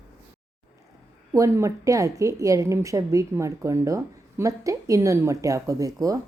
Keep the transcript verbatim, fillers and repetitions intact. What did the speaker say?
ಒಂದು ಮೊಟ್ಟೆ ಹಾಕಿ ಎರಡು ನಿಮಿಷ ಬೀಟ್ ಮಾಡಿಕೊಂಡು ಮತ್ತೆ ಇನ್ನೊಂದು ಮೊಟ್ಟೆ ಹಾಕೋಬೇಕು.